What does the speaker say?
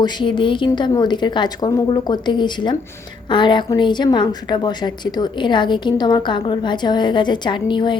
বসিয়ে দিয়েই কিন্তু আমি ওদিকের কাজকর্মগুলো করতে গিয়েছিলাম। আর এখন এই যে মাংসটা বসাচ্ছি। তো এর আগে কিন্তু আমার কাঁকরোল ভাজা হয়ে গেছে, চাটনি হয়ে।